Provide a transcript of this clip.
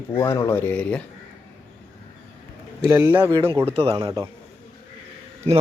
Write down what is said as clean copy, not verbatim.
പോകാനുള്ള ഒരു ഏരിയ. ഇതിലെല്ലാ വീടും കൊടുത്തതാണ് കേട്ടോ. ഇനി.